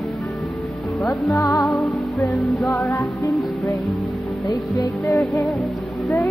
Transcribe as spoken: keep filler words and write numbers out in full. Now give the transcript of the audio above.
But now friends are acting strange. They shake their heads. They